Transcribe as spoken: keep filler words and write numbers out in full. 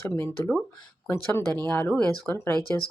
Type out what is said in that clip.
మెంతులు, కొంచెం ధనియాలు వేసుకొని ఫ్రై చేసుకు.